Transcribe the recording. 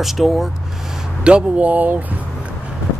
Store, double walled.